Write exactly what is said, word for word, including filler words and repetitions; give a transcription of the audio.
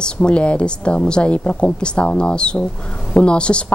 Mulheres, estamos aí para conquistar o nosso, o nosso espaço.